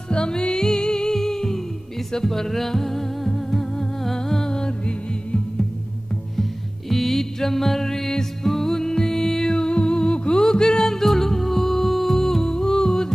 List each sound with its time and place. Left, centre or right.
0.1 s music: left
2.1 s humming: centre
6.9 s music: centre
9.6 s music: left